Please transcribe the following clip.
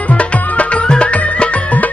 (no speech)